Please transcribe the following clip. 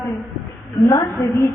Наше.